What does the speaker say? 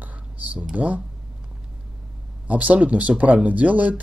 Сюда. Абсолютно все правильно делает.